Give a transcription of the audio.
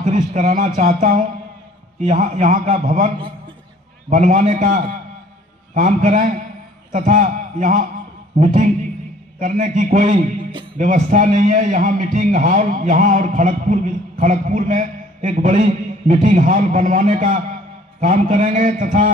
आकृष्ट कराना चाहता हूं कि यहाँ का भवन बनवाने का काम करें तथा यहाँ मीटिंग करने की कोई व्यवस्था नहीं है। यहाँ मीटिंग हॉल, यहाँ और खड़गपुर में एक बड़ी मीटिंग हॉल बनवाने का काम करेंगे तथा।